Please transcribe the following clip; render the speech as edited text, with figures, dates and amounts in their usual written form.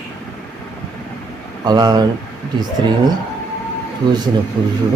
అలాంటి స్త్రీని చూసిన పురుషుడు.